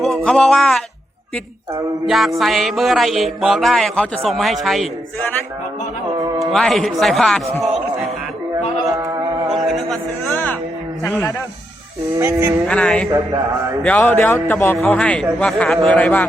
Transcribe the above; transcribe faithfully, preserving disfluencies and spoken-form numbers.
เขาบอกว่าติดอยากใส่เบอร์อะไรอีกบอกได้เขาจะส่งมาให้ใช้อีก เสื้อนะบอกบอกแล้ว ไว้ใส่ผ่าน ใส่ขาดบอกแล้วผมก็นึกว่าเสื้อ สั่งแล้วเด้อ เป็นสิบ อันไหน เดี๋ยวเดี๋ยวจะบอกเขาให้ว่าขาดเบอร์อะไรบ้าง